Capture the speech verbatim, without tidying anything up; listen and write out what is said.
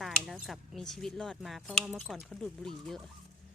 ตายแล้วกลับมีชีวิตรอดมา เพราะว่าเมื่อก่อนเขาดูดบุหรี่เยอะ